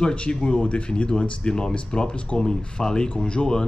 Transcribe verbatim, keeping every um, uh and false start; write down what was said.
O artigo definido antes de nomes próprios, como em "Falei com Joana".